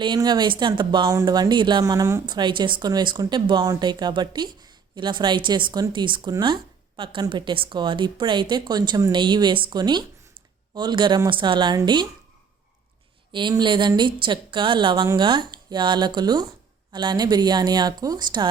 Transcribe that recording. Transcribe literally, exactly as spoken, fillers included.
ప్లెయిన్గా వేస్తే అంత బాగుండవండి. ఇలా మనం ఫ్రై చేసుకొని వేసుకుంటే బాగుంటాయి కాబట్టి ఇలా ఫ్రై చేసుకొని తీసుకున్న పక్కన పెట్టేసుకోవాలి. ఇప్పుడైతే కొంచెం నెయ్యి వేసుకొని హోల్ గరం మసాలా అండి, ఏం లేదండి, చెక్క, లవంగ, యాలకులు, అలానే బిర్యానీ ఆకు, స్టార్.